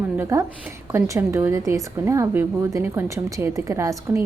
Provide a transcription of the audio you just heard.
ముందుగా కొంచెం దూది తీసుకుని ఆ విభూదిని కొంచెం చేతికి రాసుకుని.